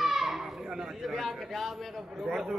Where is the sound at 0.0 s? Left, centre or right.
Centre.